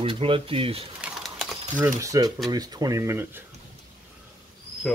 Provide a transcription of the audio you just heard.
We've let these ribs sit for at least 20 minutes. So.